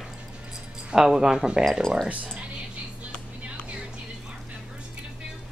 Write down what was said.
Oh, we're going from bad to worse.